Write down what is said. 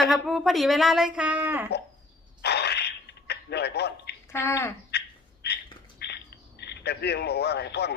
ค่ะปู่ พอดีเวลาเลยค่ะ เรื่องให้พร ค่ะ แต่ที่ยังบอกว่าให้พร